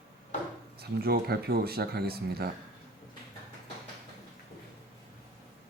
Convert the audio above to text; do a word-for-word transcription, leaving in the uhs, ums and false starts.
삼 조 발표 시작하겠습니다.